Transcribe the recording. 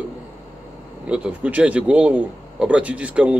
Это, включайте голову, обратитесь к кому.